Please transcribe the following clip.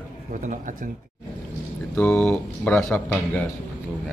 Mboten ajeng. Itu merasa bangga sebetulnya.